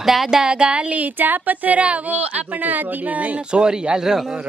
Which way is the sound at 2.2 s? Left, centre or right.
Right.